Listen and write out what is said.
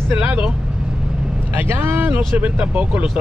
Este lado, allá no se ven tampoco los